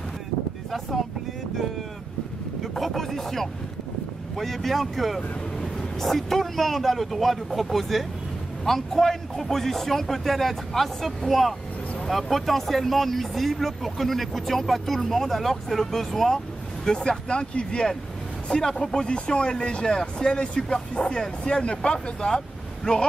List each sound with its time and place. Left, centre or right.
0.7 s speech: centre
2.6 s a man's voice: centre
16.8 s speech: left